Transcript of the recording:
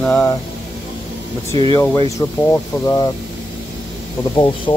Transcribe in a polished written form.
Material waste report for the bow saw.